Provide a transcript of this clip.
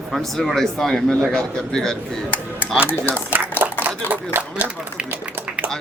Funds కూడా ఇస్తామని MLA గారికి, ఎంపీ గారికి హామీ చేస్తాం. అయితే కొద్దిగా సమయం పడుతుంది. ఆ.